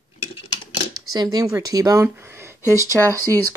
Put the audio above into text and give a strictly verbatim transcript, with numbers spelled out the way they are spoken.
Same thing for T-Bone. His chassis is